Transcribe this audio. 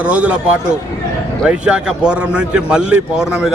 రోజుల పాటు వైశాఖ పౌర్ణమి నుంచి మళ్ళీ పౌర్ణమి.